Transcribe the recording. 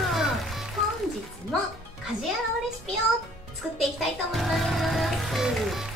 本日も家事ヤロウレシピを作っていきたいと思います。